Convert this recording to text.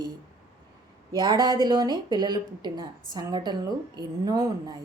ఏడాదిలోనే పిల్లలు పుట్టిన సంఘటనలు ఎన్నో ఉన్నాయి.